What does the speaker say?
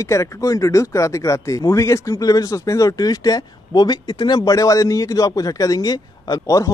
Character को introduce कराते कराते। मूवी के स्क्रीन प्ले में जो सस्पेंस और ट्विस्ट है वो भी इतने बड़े वाले नहीं है कि जो आपको झटका देंगे। और।